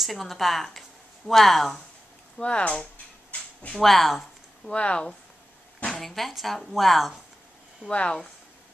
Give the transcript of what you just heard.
On the back. Well. Well. Wealth. Wealth. Getting better. Wealth. Wealth.